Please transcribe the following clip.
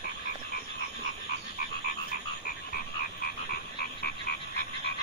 (no speech)